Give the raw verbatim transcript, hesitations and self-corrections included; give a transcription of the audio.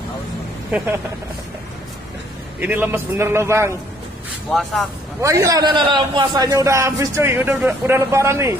Ini lemes bener loh, Bang. Puasa. Wah iya, udah, udah, udah, puasanya udah habis cuy, udah, udah, udah lebaran nih.